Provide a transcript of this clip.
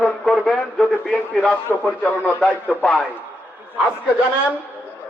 করবেন যদি বিএনপি রাষ্ট্র পরিচালনার দায়িত্ব পায়। আজকে জানেন,